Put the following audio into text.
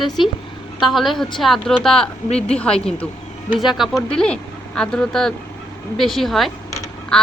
তাহলে হচ্ছে আর্দ্রতা বৃদ্ধি হয়, কিন্তু ভিজা কাপড় দিলে আর্দ্রতা বেশি হয়।